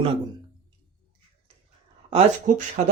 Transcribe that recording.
গুণাগুণ। আজ খুব সাদা।